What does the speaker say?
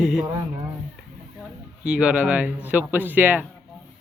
কৰা নাই। কি কৰা নাই, চব পইচা।